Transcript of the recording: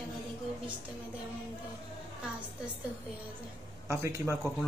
টাকা দেয়, কেউ 20 টাকা দেয়, এমন দেয়, আস্তে আস্তে হয়ে যায়। আপনি কি মা কখনো